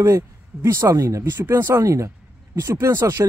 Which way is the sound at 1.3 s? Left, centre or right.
Right.